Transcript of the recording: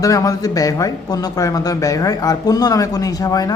আমাদের যে ব্যয় হয়, পণ্য ক্রয়ের মাধ্যমে ব্যয় হয়, আর পণ্য নামে কোনো হিসাব হয় না।